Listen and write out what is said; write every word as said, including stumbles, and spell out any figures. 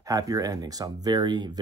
Happier ending. So I'm very, very